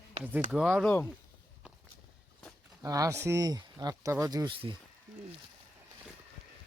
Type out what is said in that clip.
যে গরম, আসি 8টা বাজে উঠছি।